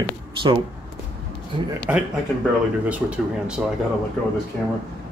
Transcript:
So I can barely do this with two hands, so I gotta let go of this camera.